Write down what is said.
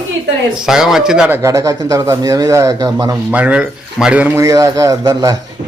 సగం వచ్చిందట గడ్డకు వచ్చిన తర్వాత మీద మీద మనం మడివని మునిగేదాకా దానిలో.